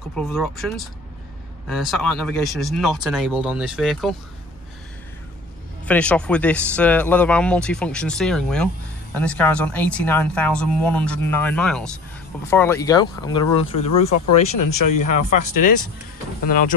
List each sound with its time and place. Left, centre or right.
0.1 s speech: centre
5.9 s speech: centre
13.7 s speech: left
16.4 s speech: left